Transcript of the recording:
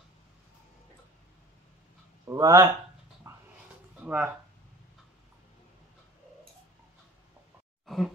वाह वाह।